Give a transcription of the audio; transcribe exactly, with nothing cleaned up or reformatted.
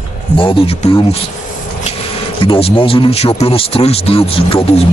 Nada de pelos. E nas mãos ele tinha apenas três dedos em cada